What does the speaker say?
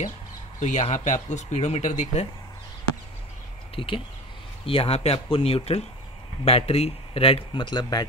तो यहाँ पे आपको स्पीडोमीटर दिख रहा है, ठीक है। यहाँ पे आपको neutral, battery red मतलब बैटरी।